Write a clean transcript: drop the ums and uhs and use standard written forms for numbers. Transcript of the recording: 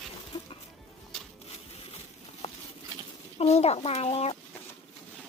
อันนี้ดอกบานแล้ว